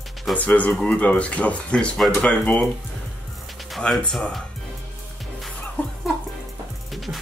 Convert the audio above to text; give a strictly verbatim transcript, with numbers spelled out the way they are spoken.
Das wäre so gut, aber ich glaube nicht bei drei Bohnen. Alter.